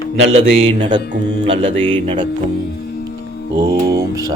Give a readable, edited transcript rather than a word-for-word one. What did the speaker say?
நல்லதே நடக்கும், நல்லதே நடக்கும். ஓம்.